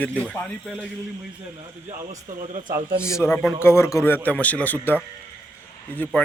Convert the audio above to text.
घेतली. पाणी प्यायला गेलेली म्हैस आहे ना, तिची अवस्था बघा, चालताना. सर, आपण कव्हर करूयात त्या म्हशीला सुद्धा. ही जी पाणी.